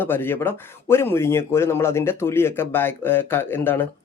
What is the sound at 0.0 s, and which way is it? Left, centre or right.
A man's voice, centre.